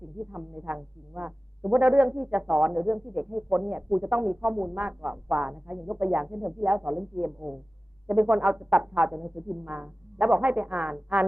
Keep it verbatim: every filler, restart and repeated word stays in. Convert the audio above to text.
สิ่งที่ทำในทางจริงว่า สมมติว่าเรื่องที่จะสอนหรือเรื่องที่เด็กให้ค้นเนี่ยครูจะต้องมีข้อมูลมากกว่ากว่านะคะอย่างยกตัวอย่างเช่นเทอมที่แล้วสอนเรื่อง จี เอ็ม โอ จะเป็นคนเอาตัดข่าวจากหนังสือพิมพ์มา แล้วบอกให้ไปอ่านอ่าน